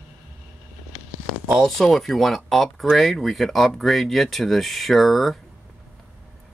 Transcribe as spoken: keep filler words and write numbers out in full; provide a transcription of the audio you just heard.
Also, if you want to upgrade, we could upgrade you to the Shure.